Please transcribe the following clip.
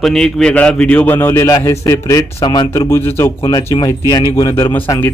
आपण एक वेगळा व्हिडिओ बनवलेला आहे सेपरेट, समांतरभुज चौकोनाची माहिती आणि गुणधर्म सांगितले.